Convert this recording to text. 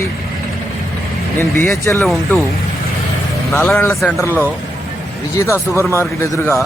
నేను బిహెచ్ఎల్లో ఉంటూ నల్లగండ్ల సెంటర్లో విజేత సూపర్ మార్కెట్ ఎదురుగా.